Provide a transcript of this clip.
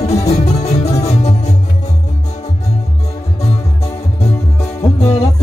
(no speech)